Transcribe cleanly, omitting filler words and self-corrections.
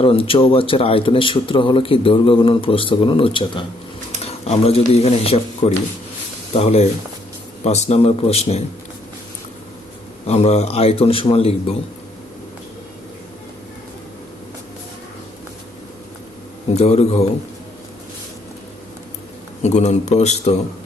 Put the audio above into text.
কারণ চৌবাচ্চার আয়তনের সূত্র হলো কি দৈর্ঘ্য গুণন প্রস্থ গুণন উচ্চতা। আমরা যদি এখানে হিসাব করি তাহলে 5 নম্বর প্রশ্নে আমরা আয়তন সমান লিখব দৈর্ঘ্য গুণন প্রস্থ।